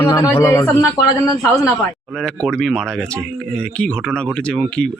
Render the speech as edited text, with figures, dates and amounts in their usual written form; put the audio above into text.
এসব না করার জন্য সাহস না পায়। দলের এক কর্মী মারা গেছে, কি ঘটনা ঘটেছে এবং কি?